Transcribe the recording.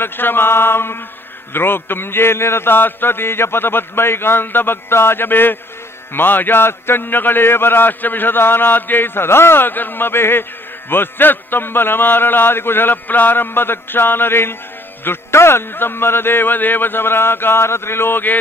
ರಕ್ಷ ಮಾಂ. ದ್ರೋಕ್ತುಂ ಯೇ ನಿರತಾಸ್ತತೀಯ ಪದಪದ್ಮೈಕಾಂತ ಭಕ್ತಾಯ ಮೇ ಮಾಯಾಶ್ಚನ್ಯಕಳೇಪರಾಶ್ಚ ವಿಶದಾನಾದ್ಯೈ ಸದಾ ಕರ್ಮಭಿಃ ವಸ್ಯಸ್ತಂಭನಮಾರಳಾದಿಕುಶಲ ಪ್ರಾರಂಭ ದಕ್ಷಾನರೀನ್ ದುಷ್ಟಾನ್ ಸಂವರ ದೇವ ದೇವ ಸವರಾಕಾರ ತ್ರಿಲೋಕೆ.